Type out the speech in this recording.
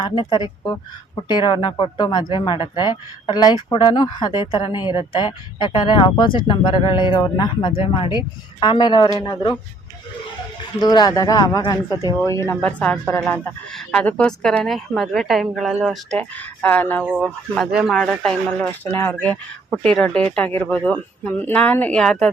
6ನೇ ತಾರೀಕು ಹುಟ್ಟಿರೋರನ್ನ ಕೊಟ್ಟು ಮದುವೆ ಮಾಡಿದ್ರೆ ಅವ್ರ ಲೈಫ್ ಕೂಡ ಅದೇ ಥರನೇ ಇರುತ್ತೆ. ಯಾಕಂದರೆ ಆಪೋಸಿಟ್ ನಂಬರ್ಗಳಿರೋರನ್ನ ಮದುವೆ ಮಾಡಿ ಆಮೇಲೆ ಅವರೇನಾದರೂ ದೂರ ಆದಾಗ ಆವಾಗ ಅನ್ಕೋತೀವಿ, ಓ ಈ ನಂಬರ್ ಸಾಕು ಬರೋಲ್ಲ ಅಂತ. ಅದಕ್ಕೋಸ್ಕರನೇ ಮದುವೆ ಟೈಮ್ಗಳಲ್ಲೂ ಅಷ್ಟೇ, ನಾವು ಮದುವೆ ಮಾಡೋ ಟೈಮಲ್ಲೂ ಅಷ್ಟೇ ಅವ್ರಿಗೆ ಹುಟ್ಟಿರೋ ಡೇಟ್ ಆಗಿರ್ಬೋದು, ನಾನು ಯಾರ್ದಾದ್ರು.